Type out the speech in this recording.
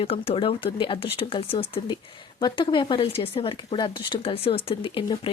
యోగం తోడవుతుంది. అదృష్టం కలిసి వస్తుంది. వర్తక వ్యాపారాలు చేసేవారికి కూడా అదృష్టం కలిసి వస్తుంది. ఎన్నో.